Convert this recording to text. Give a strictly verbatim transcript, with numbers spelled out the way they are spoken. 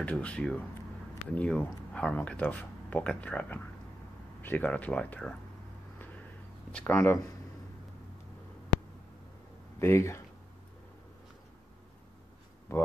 Introduce you the new Harmon Ketoff Pocket Dragon cigarette lighter. It's kind of big, but